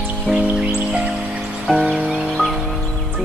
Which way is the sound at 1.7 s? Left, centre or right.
Right.